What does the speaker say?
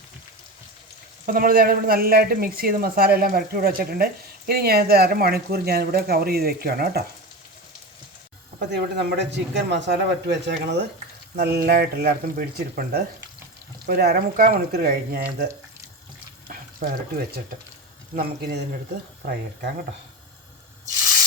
അപ്പോൾ നമ്മൾ ഇവിടെ നല്ലതായിട്ട് മിക്സ് ചെയ്ത് മസാല എല്ലാം പുരട്ടി ഇവിടെ വെച്ചിട്ടുണ്ട്. ഇനി ഞാനിത് അരമണിക്കൂർ ഞാനിവിടെ കവർ ചെയ്ത് വെക്കുകയാണ് കേട്ടോ. അപ്പോൾ ഇവിടെ നമ്മുടെ ചിക്കൻ മസാല പറ്റി വെച്ചേക്കണത് നല്ലതായിട്ട് എല്ലായിടത്തും പിടിച്ചിരിപ്പുണ്ട്. അപ്പോൾ ഒരു അരമുക്കാൽ മണിക്കൂർ കഴിഞ്ഞ് ഞാനിത് പുരട്ടി വെച്ചിട്ട് നമുക്കിനി ഇതിന്റെ അടുത്ത് ഫ്രൈ എടുക്കാം കേട്ടോ.